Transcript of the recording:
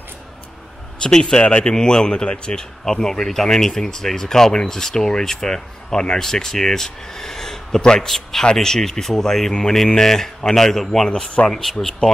To be fair, they've been well neglected. I've not really done anything to these. The car went into storage for, I don't know, 6 years. The brakes had issues before they even went in there. I know that one of the fronts was